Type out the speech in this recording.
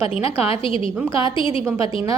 பார்த்தீங்கன்னா கார்த்திகை தீபம். கார்த்திகை தீபம் பார்த்தீங்கன்னா.